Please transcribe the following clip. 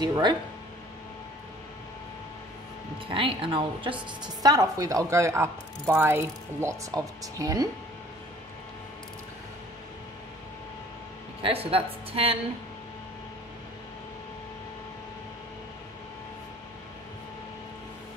0. Okay, and I'll just, to start off with, I'll go up by lots of 10. Okay, so that's 10.